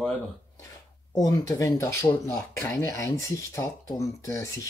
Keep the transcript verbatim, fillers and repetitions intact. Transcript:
Weiter. Und wenn der Schuldner keine Einsicht hat und äh, sich